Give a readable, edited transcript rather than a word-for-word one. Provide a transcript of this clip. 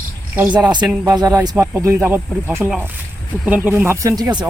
কারণ যারা আছেন বা যারা স্মার্ট পদ্ধতিতে আবাদ করে ফসল উৎপাদন করবেন ভাবছেন, ঠিক আছে।